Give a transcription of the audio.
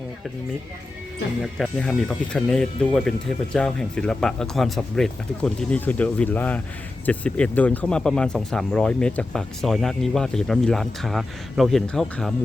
เป็นมิตรบรรยากาศเนี่ยฮะมีพระพิฆเนศด้วยเป็นเทพเจ้าแห่งศิลปะและความสำเร็จนะทุกคนที่นี่คือเดอะวิลล่า71 เดินเข้ามาประมาณ 2-300 เมตรจากปากซอยนาคนิวาสจะเห็นว่ามีร้านค้า เราเห็นข้าวขาหมู